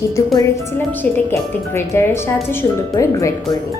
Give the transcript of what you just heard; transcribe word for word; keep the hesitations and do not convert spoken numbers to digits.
সিদ্ধ করে রেখেছিলাম, সেটাকে একটা গ্রেটারের সাহায্যে সুন্দর করে গ্রেট করে নিচ্ছি।